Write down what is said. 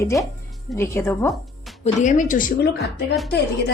রেখে দেবো। ওদিকে আমি চষিগুলো কাটতে কাটতে এদিকে।